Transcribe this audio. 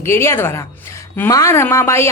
ગેડિયા દ્વારા મા રમાબાઈ.